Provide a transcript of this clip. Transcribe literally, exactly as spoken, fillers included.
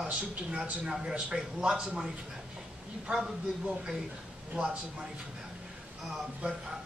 Uh, soup to nuts, and I'm gonna pay lots of money for that. You probably will pay lots of money for that. Uh, but I,